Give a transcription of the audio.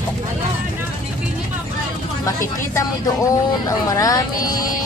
Makikita mo doon ang marami.